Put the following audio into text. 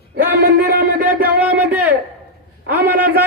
या मंदिरामध्ये, देवळामध्ये आम्हाला.